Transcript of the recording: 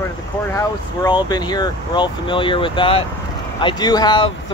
Front of the courthouse. We're all been here. We're all familiar with that. I do have some.